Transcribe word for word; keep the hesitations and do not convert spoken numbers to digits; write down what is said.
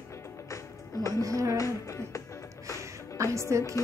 One hair up. I still keep.